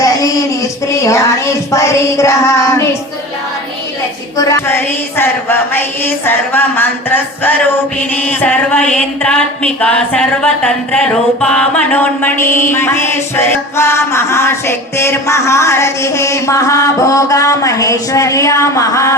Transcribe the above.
నిష్ప్రియా నిష్పరిగ్రహ నిస్తులా నీలచికురా సర్వమయీ సర్వమంత్రస్వరూపిణి సర్వయంత్రాత్మికా సర్వతంత్ర Roopa Manonmani Maheshwari మహాశక్తిర్మహారథిః మహాభోగా మహేశ్వర్యా Maha.